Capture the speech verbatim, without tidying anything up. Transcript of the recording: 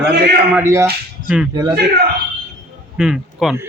জেলাতে কামারিয়া। হুম। জেলাতে। হুম, কোন?